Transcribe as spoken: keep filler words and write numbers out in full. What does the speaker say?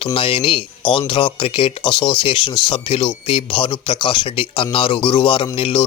ఉన్నాయని Andhra cricket association సభ్యులు P Bhanuprakash Reddy అన్నారు. గురువారం నెల్లూరు.